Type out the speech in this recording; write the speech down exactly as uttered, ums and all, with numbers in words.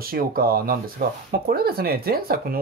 吉岡なんですが、まあ、これはですね、前作の